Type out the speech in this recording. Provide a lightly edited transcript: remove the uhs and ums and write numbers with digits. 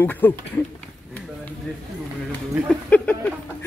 Lugaw.